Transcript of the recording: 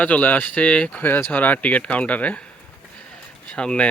চলে আসছি খৈয়াছড়া টিকিট কাউন্টারে। সামনে।